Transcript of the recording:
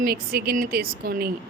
Mixie గిన్నె తీసుకొని.